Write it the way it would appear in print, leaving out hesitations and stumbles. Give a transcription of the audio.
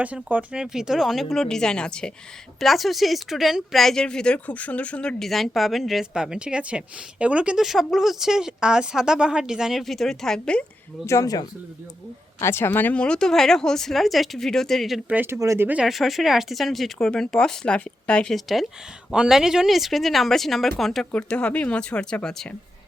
কটনের ভিতরে অনেকগুলো ডিজাইন আছে, প্লাস হচ্ছে স্টুডেন্ট প্রাইজের ভিতরে খুব সুন্দর সুন্দর ডিজাইন পাবেন, ড্রেস পাবেন, ঠিক আছে? এগুলো কিন্তু সবগুলো হচ্ছে সাদাবাহার ডিজাইনের ভিতরে থাকবে, জমজম। আচ্ছা, মানে মূলত ভাইরা হোলসেলার, জাস্ট ভিডিওতে রিটেল প্রাইসটা বলে দিবে। যারা সরাসরি আসতে চান ভিজিট করবেন পশ লাইফ স্টাইল। অনলাইনের জন্য স্ক্রিনে নাম্বার আছে, নাম্বার কন্ট্যাক্ট করতে হবে, ইমো হোয়াটসঅ্যাপ আছে।